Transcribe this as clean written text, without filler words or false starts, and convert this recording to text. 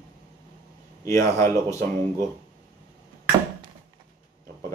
Ihahalo ko sa munggo. Kapag